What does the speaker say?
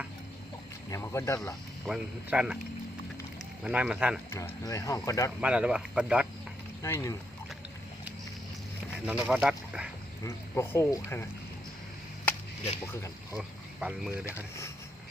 อย่างมันก็ดอดเหรอ มันสั้นอ่ะ มันน้อยมันสั้นอ่ะ เลยฮ้องก็ดอด บ้านเราเรียกว่าก็ดอด น้อยนึ่ง น้องก็ดอด ก็คู่ใช่ไหม เดือดบ่คือกั๋น โอ้ ปันมือได้ครับ